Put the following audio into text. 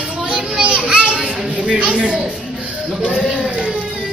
Come here, come here. Look.